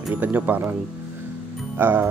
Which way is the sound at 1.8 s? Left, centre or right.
Right.